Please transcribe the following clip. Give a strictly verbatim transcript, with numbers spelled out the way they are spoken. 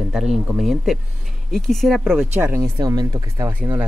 El inconveniente y quisiera aprovechar en este momento que estaba haciendo la